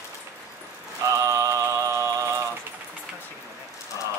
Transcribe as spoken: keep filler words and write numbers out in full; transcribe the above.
あー。